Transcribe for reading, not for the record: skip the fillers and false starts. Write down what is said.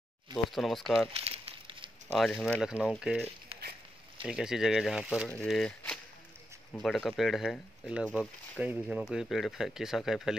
दोस्तों नमस्कार। आज हमें लखनऊ के एक ऐसी जगह जहाँ पर ये बड़ का पेड़ है, लगभग कई बीघे में कोई पेड़ की शाखाएं फैली।